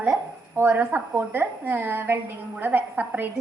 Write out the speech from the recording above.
ഓരോ സപ്പോർട്ട് വെൽഡിങ്ങും കൂടെ സെപ്പറേറ്റ്.